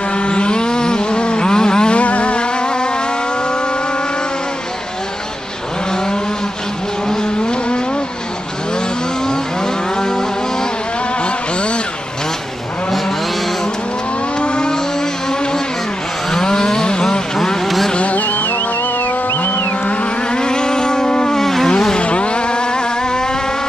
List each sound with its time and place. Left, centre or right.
0.1 s vehicle: left
2.0 s music: left
9.9 s vehicle: centre
11.2 s a sound: left
14.4 s vehicle: left
16.3 s a sound: left
18.1 s music: left
20.2 s vehicle: left
21.4 s insect: centre
21.6 s a sound: left
22.0 s vehicle: left